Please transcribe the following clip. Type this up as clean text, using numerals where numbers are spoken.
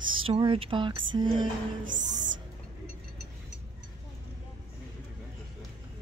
Storage boxes.